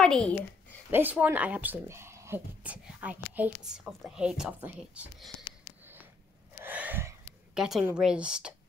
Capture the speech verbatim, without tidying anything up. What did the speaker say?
Alrighty, this one I absolutely hate. I hate of the hate of the hate. Getting rizzed.